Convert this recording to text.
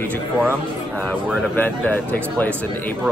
Strategic Forum. We're an event that takes place in April.